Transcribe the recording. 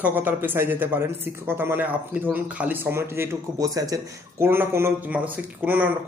শিক্ষকতার পেশায় যেতে পারেন। শিক্ষকতা মানে আপনি ধরুন খালি সময়টা যেটুকু বসে আছেন, কোনো না কোনো মানুষকে কোনো না।